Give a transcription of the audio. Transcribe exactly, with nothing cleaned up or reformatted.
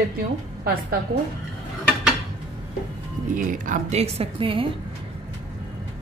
लेती हूँ पास्ता को, ये आप देख सकते हैं।